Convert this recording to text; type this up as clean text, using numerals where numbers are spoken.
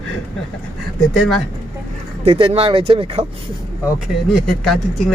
ตื่นเต้นไหม ตื่นเต้นมากเลยใช่ไหมครับ โอเค นี่เหตุการณ์จริงๆ